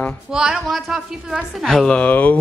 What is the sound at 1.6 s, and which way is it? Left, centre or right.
Speech, centre.